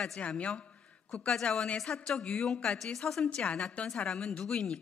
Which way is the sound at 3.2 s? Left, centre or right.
Left.